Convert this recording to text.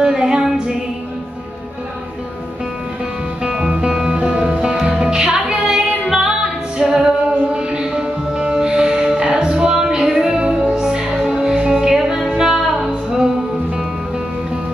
Landing. A calculated monotone as one who's given up hope.